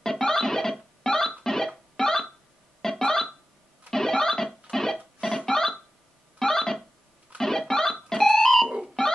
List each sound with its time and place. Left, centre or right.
0.0 s a sound: centre
1.0 s music: centre
2.8 s a sound: centre
3.9 s music: centre
6.4 s guitar: centre
7.3 s music: centre